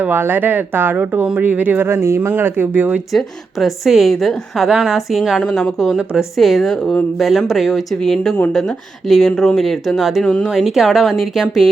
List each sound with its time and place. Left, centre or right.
0.0 s speech: right
1.9 s speech: right
2.4 s speech: right
3.1 s a woman's voice: centre
8.0 s a woman's voice: centre
10.2 s speech: centre
10.5 s a woman's voice: centre